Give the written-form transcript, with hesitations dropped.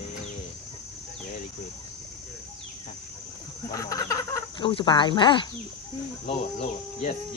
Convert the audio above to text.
Very good. One more. អូសប្បាយម៉ែ Lower, lower. Yes.